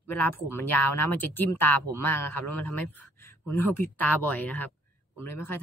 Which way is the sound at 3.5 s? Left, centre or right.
Centre.